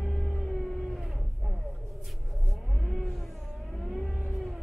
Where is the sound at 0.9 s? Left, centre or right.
Centre.